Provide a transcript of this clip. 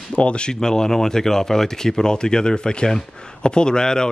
All the sheet metal, I don't want to take it off. I like to keep it all together if I can. I'll pull the rad out.